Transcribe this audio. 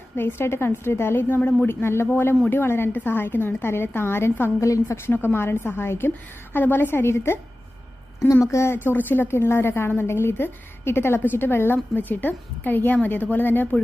വേസ്റ്റായിട്ട് consider ചെയ്താൽ ഇത് നമ്മുടെ മുടി നല്ലപോലെ മുടി വളരാനായിട്ട് സഹായിക്കുന്നതാണ്. തലയിലെ താരൻ, ഫംഗൽ ഇൻഫെക്ഷനൊക്കെ മാറാൻ സഹായിക്കും. അതുപോലെ ശരീരത്ത് നമുക്ക് ചൊറിച്ചിലൊക്കെ ഉള്ളവരെ കാണുന്നുണ്ടെങ്കിൽ ഇത് ഇട്ട് തിളപ്പിച്ചിട്ട് വെള്ളം വെച്ചിട്ട് കഴുകിയാൽ മതി. അതുപോലെ തന്നെ.